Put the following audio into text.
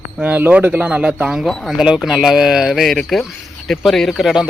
லோடுக்கெல்லாம் நல்லா தாங்கும், அந்தளவுக்கு நல்லாவே இருக்குது. டிப்பர் இருக்கிற இடம்.